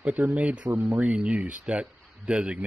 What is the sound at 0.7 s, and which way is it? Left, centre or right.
Speech, right.